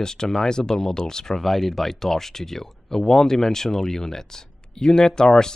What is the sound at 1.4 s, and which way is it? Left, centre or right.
Speech, centre.